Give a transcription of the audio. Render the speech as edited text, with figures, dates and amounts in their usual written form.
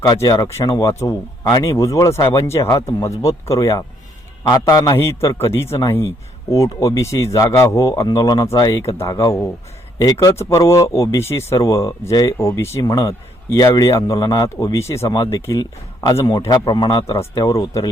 हक्काचे आरक्षण वाचवू आणि भुजबळ साहेबांचे हात मजबूत करूया. आता नाही तर कधीच नाही. उठ ओबीसी जागा हो, आंदोलनाचा एक धागा हो, एकच पर्व ओबीसी सर्व, जय ओबीसी म्हणत यावेळी आंदोलनात ओबीसी समाज देखील आज मोठ्या प्रमाणात रस्त्यावर उतरले.